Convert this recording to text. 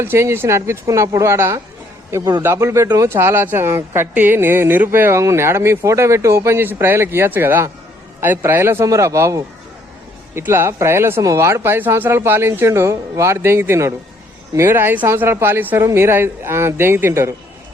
Change చేసి నడిపించుకున్నప్పుడు ఆడ ఇప్పుడు డబుల్ బెడ్రూమ్ చాలా కట్టి నిరుపయోగంగా ఉన్నాయి. ఆడ మీ ఫోటో పెట్టి ఓపెన్ చేసి ప్రజలకు ఇవ్వచ్చు కదా. అది ప్రజల సొమ్మురా బాబు. ఇట్లా ప్రజల సొమ్ము. వాడు 10 సంవత్సరాలు పాలించిండు, వాడు దెంగి తిన్నాడు. మీరు 5 సంవత్సరాలు పాలిస్తారు, మీరు దెంగి తింటారు.